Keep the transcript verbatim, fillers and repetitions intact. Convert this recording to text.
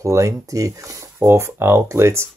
plenty of outlets.